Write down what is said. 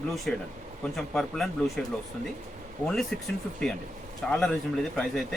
Blue shade అండి, కొంచెం purple and blue షేడ్లో వస్తుంది. ఓన్లీ 1650 అండి. చాలా రీజనబుల్ ఇది ప్రైస్ అయితే.